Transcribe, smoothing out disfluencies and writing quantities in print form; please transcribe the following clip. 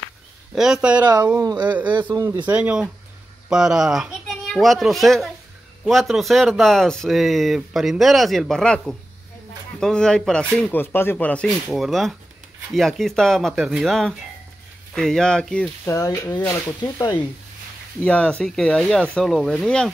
Esta es un diseño para cuatro cerdas parinderas y el barraco. Entonces hay para cinco, espacio para cinco, ¿verdad? Y aquí está maternidad, que ya aquí está ella la cochita y así que ahí ya solo venían.